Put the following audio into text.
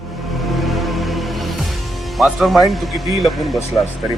Master mind, तू कितीही लपून बसलास तरी.